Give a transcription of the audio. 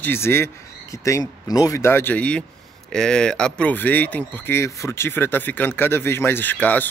Dizer que tem novidade aí, aproveitem, porque frutífera está ficando cada vez mais escasso.